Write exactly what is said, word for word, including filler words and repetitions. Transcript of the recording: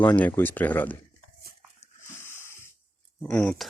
Якоїсь преграды. От.